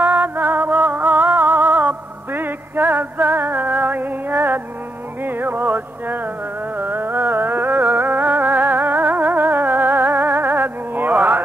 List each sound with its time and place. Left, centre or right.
0.0 s music: right
5.2 s a sound: right
6.8 s music: right